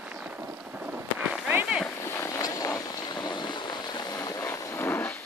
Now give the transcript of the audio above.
Brandon!